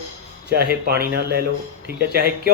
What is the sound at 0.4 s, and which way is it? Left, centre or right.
Speech, right.